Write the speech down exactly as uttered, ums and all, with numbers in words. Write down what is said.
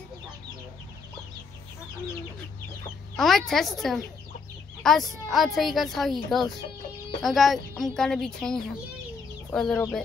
I might test him. I'll, I'll tell you guys how he goes. I got, I'm gonna be training him for a little bit.